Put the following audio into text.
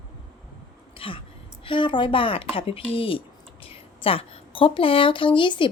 ค่ะ500 บาทค่ะพี่ๆจ้ะครบแล้วทั้ง 20